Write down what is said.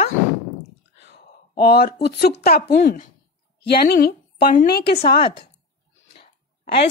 और उत्सुकतापूर्ण, यानी पढ़ने के साथ।